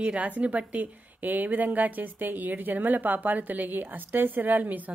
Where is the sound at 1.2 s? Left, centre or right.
Right.